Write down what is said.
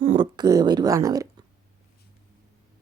മുറുക്ക് വരുവാണവർ.